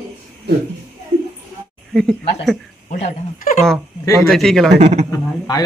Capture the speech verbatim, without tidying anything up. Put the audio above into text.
ବାସ୍ ବାସ୍, ଉଲ୍ଟା ଉଲ୍ଟା। ହଁ ହଁ, ଠିକ ହେଲା ଭାଇ।